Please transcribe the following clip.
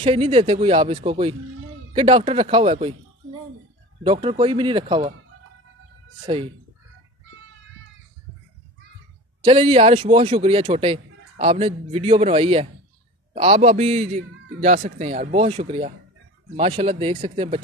नहीं देते कोई आप इसको कोई कि डॉक्टर रखा हुआ है कोई? नहीं। डॉक्टर कोई भी नहीं रखा हुआ। सही। चले जी यार, बहुत शुक्रिया छोटे, आपने वीडियो बनवाई है, आप अभी जा सकते हैं यार, बहुत शुक्रिया। माशाल्लाह देख सकते हैं।